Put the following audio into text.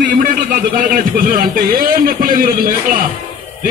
Immediate గా దుకాణం కాడ కూర్చున్నారు అంటే ఏం చెప్పలేదు. ఈరోజు మేము ఎక్కడ.